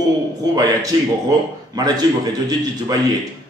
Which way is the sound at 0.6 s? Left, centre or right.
Centre.